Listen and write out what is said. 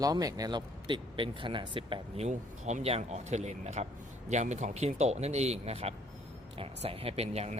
ล้อแม็กเนี่ยเราติดเป็นขนาด 18 นิ้ว พร้อมยาง all terrain นะครับยางเป็นของคินโตะนั่นเองนะครับ ใส่ให้เป็นยาง